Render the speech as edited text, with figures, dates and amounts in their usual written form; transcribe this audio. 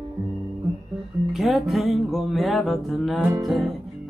Que tengo miedo a tenerte.